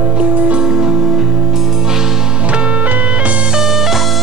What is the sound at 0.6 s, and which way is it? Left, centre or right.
Music, centre.